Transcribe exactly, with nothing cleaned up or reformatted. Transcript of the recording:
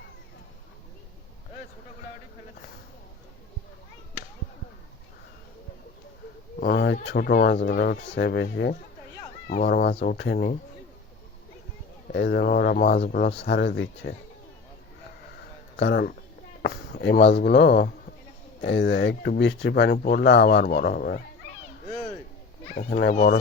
মনে হয় ছোট মাছগুলো উঠছে বেশি, বড় মাছ ওঠেনি, এই জন্য ওরা মাছগুলো ছাড়ে দিচ্ছে। কারণ এই মাছগুলো এই যে একটু বৃষ্টির পানি পড়লে আবার বড় হবে। এখানে বড়।